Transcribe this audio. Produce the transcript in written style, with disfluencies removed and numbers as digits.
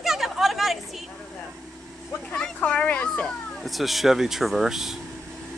I got automatic seat. What kind of car is it? It's a Chevy Traverse.